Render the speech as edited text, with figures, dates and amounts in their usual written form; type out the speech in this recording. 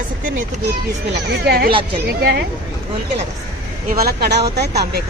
सकते हैं, नहीं तो दूध भी इसमें लगा सकते हैं, गुलाब जल। ये क्या है? घोल के लगा सकते हैं। ये वाला कड़ा होता है तांबे का।